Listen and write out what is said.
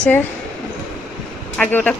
আগে ওটা।